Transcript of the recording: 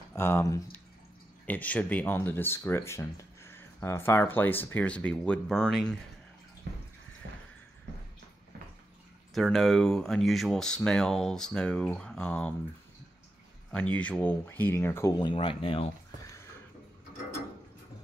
It should be on the description. Fireplace appears to be wood burning. There are no unusual smells, no unusual heating or cooling right now.